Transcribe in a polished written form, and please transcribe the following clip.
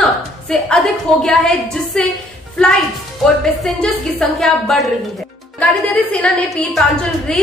से अधिक हो गया है, जिससे फ्लाइट्स और पैसेंजर्स की संख्या बढ़ रही है। जानकारी दे दें, सेना ने पीर पंजाल रेंज।